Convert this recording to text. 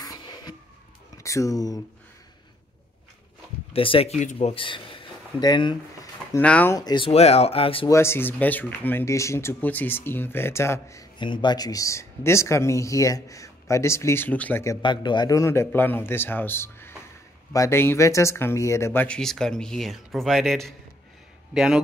To the circuit box. Then now is where I'll ask what's his best recommendation to put his inverter and batteries. This can be here, but this place looks like a back door. I don't know the plan of this house, but the inverters can be here, the batteries can be here, provided they are not.